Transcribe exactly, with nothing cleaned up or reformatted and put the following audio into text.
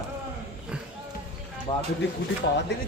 কুটি কুটি পাওয়ার দেখে।